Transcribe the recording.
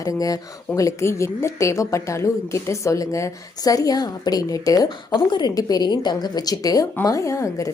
பாருங்க, உங்களுக்கு என்ன தேவைப்பட்டாலும் என்கிட்ட சொல்லுங்க சரியா அப்படின்னுட்டு அவங்க ரெண்டு பேரையும் தங்க வச்சுட்டு மாயா அங்கிருந்து.